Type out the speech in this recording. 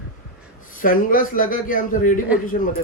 Sunglass लगा की आमचं रेडी पोझिशन मध्ये.